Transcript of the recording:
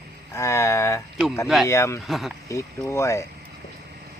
จุ่มด้วย กระเทียมพริกด้วย